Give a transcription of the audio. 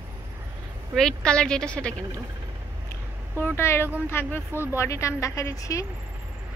Red colour যেটা সেটা কিন্তু পুরোটা এরকম থাকবে। ফুল বডিটা আমি দেখা দিচ্ছি।